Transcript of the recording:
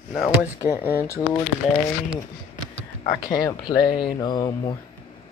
Now it's getting too late. I can't play no more.